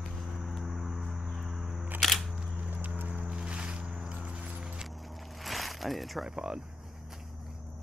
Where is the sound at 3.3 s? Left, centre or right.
Centre.